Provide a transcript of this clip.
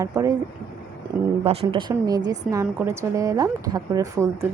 তারপরে বাসন টাসন মেজে স্নান করে চলে এলাম ঠাকুরের ফুল তুলে।